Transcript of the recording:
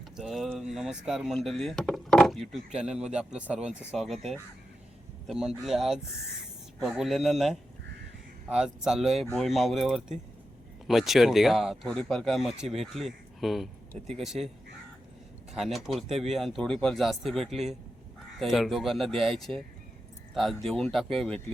तर नमस्कार मंडळी, यूट्यूब चॅनलमध्ये आपलं सर्वांचं स्वागत आहे. तर मंडळी, आज पगोल्यानं नाही, आज चाललो आहे भोई मावऱ्यावरती. मच्छीवरती का? हा, थोडीफार काय मच्छी भेटली तर ती कशी खाण्यापुरते बी आणि थोडीफार जास्त भेटली तर एक दोघांना द्यायचे, तर आज देऊन टाकूया भेटली.